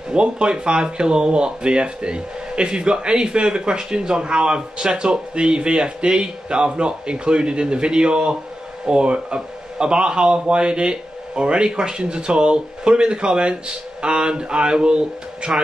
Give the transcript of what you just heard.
1.5 kilowatt VFD. If you've got any further questions on how I've set up the VFD that I've not included in the video, or about how I've wired it, or any questions at all, put them in the comments and I will try